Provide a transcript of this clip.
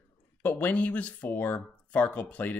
But when he was 4, Farkle played